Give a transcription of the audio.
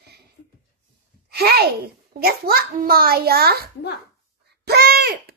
Hey, guess what, Maya? What? Poop!